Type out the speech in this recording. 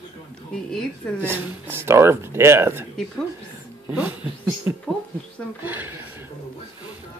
He eats and then starved to death. He poops. Poops, poops, and poops.